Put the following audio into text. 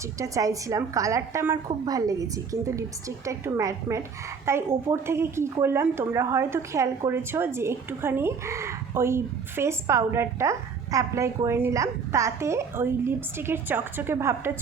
লিপস্টিকটা চাইছিলাম, কালারটা আমার খুব ভালো লেগেছে, কিন্তু লিপস্টিকটা একটু ম্যাট ম্যাট। তাই ওপর থেকে কি করলাম, তোমরা হয়তো খেয়াল করেছো যে একটুখানি ওই ফেস পাউডারটা অ্যাপ্লাই করে নিলাম, তাতে ওই লিপস্টিকের চকচকে ভাবটা।